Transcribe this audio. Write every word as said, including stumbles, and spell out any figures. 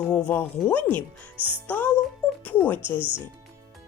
Вагонів стало у потязі?